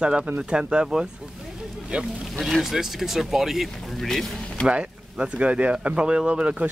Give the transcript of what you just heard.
Set up in the tent there, boys. Yep, we're going to use this to conserve body heat from beneath. Right, that's a good idea. And probably a little bit of